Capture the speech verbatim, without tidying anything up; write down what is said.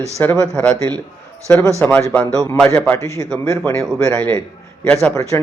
सर्व थरातील सर्व समाज बांधव माझ्या पाठीशी खंबीरपणे उभे राहिले आहेत. याचा प्रचंड.